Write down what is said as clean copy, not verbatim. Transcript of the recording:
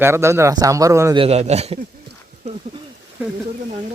घरात जाऊन जरा सांबार बनवू द्यायचा आता.